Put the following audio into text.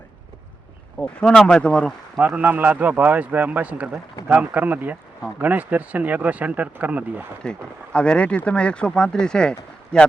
શું નામ ભાઈ તમારું? મારું નામ લાધવા ભાવેશભાઈ અંબાશંકરભાઈ, ગામ કરમદિયા, ગણેશ દર્શન એગ્રો સેન્ટર, કરમદિયા. ઠીક. આ વેરાયટી તમે 135 છે એ આ.